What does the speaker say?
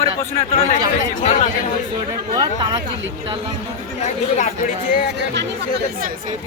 বলছি আমাদের ছেড়ে দিলেন ওটার পর তা আমরা কিছু লিখতে পারলাম না।